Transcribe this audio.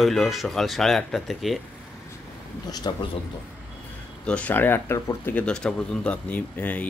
হইল সকাল 8:30 থেকে 10টা পর্যন্ত। তো 8:30টার পর থেকে 10টা পর্যন্ত আপনি এই